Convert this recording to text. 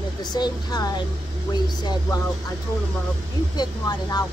At the same time, we said, well, I told him, well, you pick one and I'll